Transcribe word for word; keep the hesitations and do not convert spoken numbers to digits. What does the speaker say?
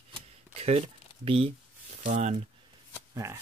Could be fun. All right.